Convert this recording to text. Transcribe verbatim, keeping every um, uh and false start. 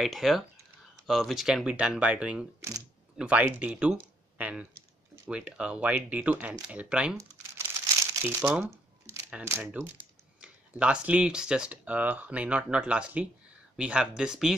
Right here, uh, which can be done by doing white D two and wait, uh, white D two and L prime, T perm and undo. Lastly, it's just uh, no, not not lastly, we have this piece.